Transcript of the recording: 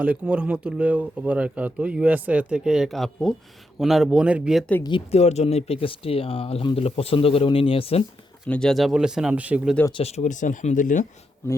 আলাইকুম রহমতুল্লাহ বারাকাতু। USA থেকে এক আপু ওনার বোনের বিয়েতে গিফট দেওয়ার জন্য এই প্যাকেজটি আলহামদুলিল্লাহ পছন্দ করে উনি নিয়েছেন। উনি যা যা বলেছেন আমরা সেগুলো দেওয়ার চেষ্টা করেছি আলহামদুলিল্লাহ। উনি।